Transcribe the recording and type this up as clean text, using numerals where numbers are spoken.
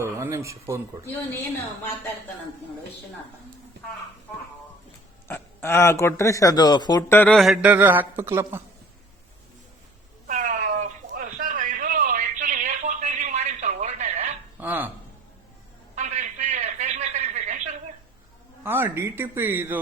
ಒಂದು ನಿಮಿಷ, ಫೋನ್ ಕೊಡು. ಇವನೇನು ಮಾತಾಡ್ತಾನಂತ ನೋಡು ವಿಶ್ವನಾಥ. ಕೊಟ್ರೆ ಅದು ಫುಟರು ಹೆಡ್ಡರ್ ಹಾಕ್ಬೇಕಲ್ಲಪ್ಪ. ಸರ್, ಇದು ಆಕ್ಚುಲಿ A4 ಸೈಜಿಗೆ ಮಾಡೀನಿ ಸರ್ ವರ್ಡ್ನಾಗ. ಅಂದ್ರೆ ಪೇಜ್ ಮೇಕರ್ ಬೇಕೇನು ಸರ್ ಇದು? ಹಾಂ, DTP ಇದು.